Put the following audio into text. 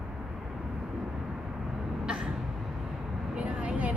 นี่นะคะยังไง